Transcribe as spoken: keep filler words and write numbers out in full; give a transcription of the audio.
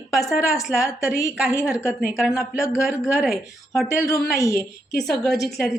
पसारा असला तरी काही हरकत नाही, कारण आपलं घर घर आहे, हॉटेल रूम नाही आहे की सगळं जिथल्या तिथं.